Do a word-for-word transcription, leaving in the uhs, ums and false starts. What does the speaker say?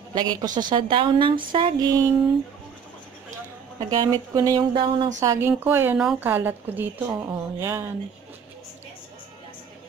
Lagay ko sa sa dahon ng saging. Nagamit ko na yung dahon ng saging ko. Ayan o, ang kalat ko dito. Oo, yan.